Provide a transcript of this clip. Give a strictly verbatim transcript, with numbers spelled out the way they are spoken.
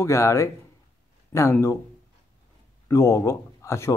Gare, dando luogo a ciò.